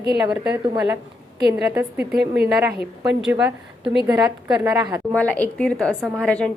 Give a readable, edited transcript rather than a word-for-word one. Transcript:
गेल्यावर तर तुम्हाला केंद्रातच तिथे मिळणार आहे, पण जेव्हा तुम्ही घरात करणार आहात तुम्हाला एक तीर्थ असं महाराजांच्या.